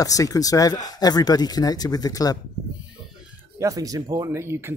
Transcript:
Sequence for everybody connected with the club. Yeah, I think it's important that you can.